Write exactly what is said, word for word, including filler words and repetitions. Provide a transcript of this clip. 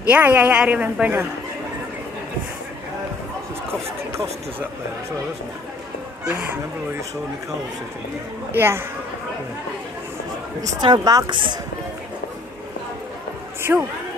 Yeah, yeah, yeah, I remember now. There's Cost, Costa's up there as well, isn't it? Yeah. Remember where you saw Nicole sitting there? Yeah. Yeah. Starbucks. Phew.